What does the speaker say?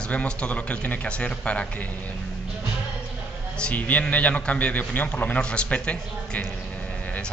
Vemos todo lo que él tiene que hacer para que, si bien ella no cambie de opinión, por lo menos respete que es.